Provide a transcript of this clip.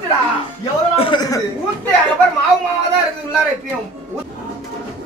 எவ்வளவு நாள் ஊத்து, அங்க பாரு, மாவு மாவா தான் இருக்குது உள்ளார எப்பயும்.